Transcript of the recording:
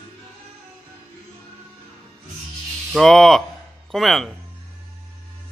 Bra! Kom igen nu.